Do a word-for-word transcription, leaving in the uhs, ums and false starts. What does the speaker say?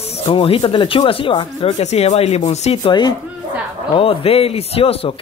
Con hojitas de lechuga así va. Creo que así se va y limoncito ahí. Oh, delicioso.